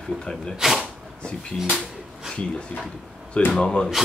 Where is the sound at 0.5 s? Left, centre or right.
Centre.